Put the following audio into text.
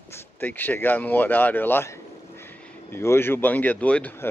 Tem que chegar no horário lá. E hoje o Bang é doido.